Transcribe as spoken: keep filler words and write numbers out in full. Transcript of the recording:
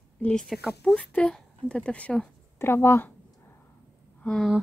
Листья капусты, вот это все трава. А,